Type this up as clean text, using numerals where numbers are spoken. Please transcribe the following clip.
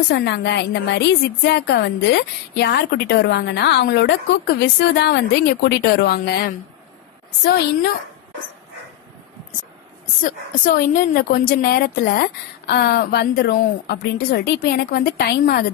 சொன்னாங்க, இந்த மாதிரி ஜிக்ஸாக்க வந்து யார் கூட்டிட்டு வருவாங்கன்னா அவங்களோட குக் விசு தான் வந்து இங்க கூட்டிட்டு வருவாங்க. ஸோ இன்னும் இந்த கொஞ்ச நேரத்துல வந்துரும் அப்படின்ட்டு சொல்லிட்டு இப்போ எனக்கு வந்து டைம் ஆகுது.